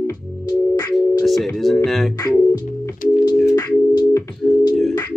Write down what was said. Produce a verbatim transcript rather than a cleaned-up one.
I said, isn't that cool? Yeah. Yeah.